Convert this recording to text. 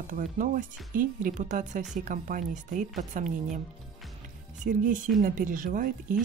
Новость, и репутация всей компании стоит под сомнением. Сергей сильно переживает и